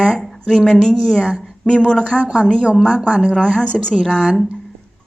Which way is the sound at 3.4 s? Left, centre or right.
Left.